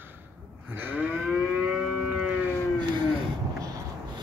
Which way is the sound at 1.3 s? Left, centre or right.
Centre.